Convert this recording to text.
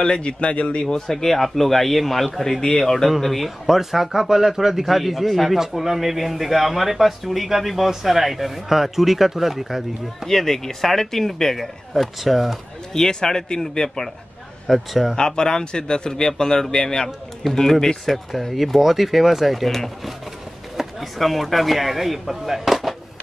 है, जितना जल्दी हो सके आप लोग आइए, माल खरीदिए, ऑर्डर करिए। और शाखा पाला थोड़ा दिखा दीजिए। ये भी शाखा पोला में भी हम दिखा, हमारे पास चूड़ी का भी बहुत सारा आइटम है। हाँ, चूड़ी का थोड़ा दिखा दीजिए। ये देखिए 3.5 रुपये का है। अच्छा। ये 3.5 रुपया पड़ा। अच्छा। आप आराम से 10 रुपया 15 रुपया में आप बिक सकता है। ये बहुत ही फेमस आइटम है। इसका मोटा भी आएगा, ये पतला है।